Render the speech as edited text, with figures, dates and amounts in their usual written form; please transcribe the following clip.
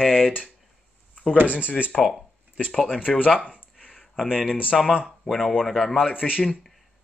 Head, all goes into this pot. This pot then fills up, and then in the summer when I want to go mullet fishing,